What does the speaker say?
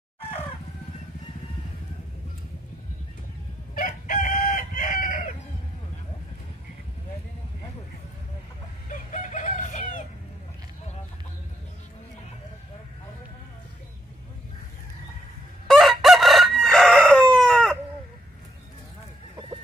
(no speech)